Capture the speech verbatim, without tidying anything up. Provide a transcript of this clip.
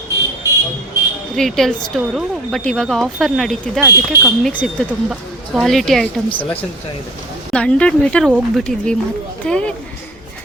Retail store, but ಇವಾಗ offer ನಡೀತಿದೆ, ಅದಕ್ಕೆ ಕಮ್ಮಿಗೆ ಸಿಕ್ತು ತುಂಬ quality items. Selection ಚೆನ್ನಾಗಿದೆ. ಹಂಡ್ರೆಡ್ ಮೀಟರ್ ಹೋಗ್ಬಿಟ್ಟಿದ್ವಿ ಮತ್ತೆ.